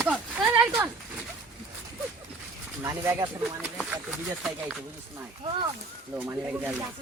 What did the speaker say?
কর, এই বের কর। মানি ব্যাগ আছে না? মানি ব্যাগ এত বিদেশ থেকে আইছে, বুঝিস না? লো, মানি ব্যাগ দেয়া।